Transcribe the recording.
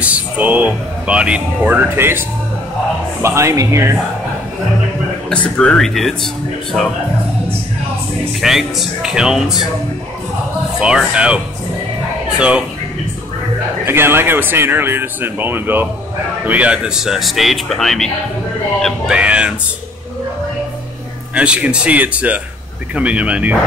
Full-bodied porter taste. Behind me here, that's the brewery, dudes. So, kegs, kilns, far out. So, again, like I was saying earlier, this is in Bowmanville. We got this stage behind me and bands. As you can see, it's becoming my new